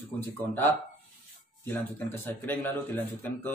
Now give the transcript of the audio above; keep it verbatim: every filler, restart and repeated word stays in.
Kunci kontak, dilanjutkan ke sekring, lalu dilanjutkan ke